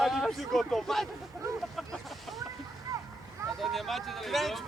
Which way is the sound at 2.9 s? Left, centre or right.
Right.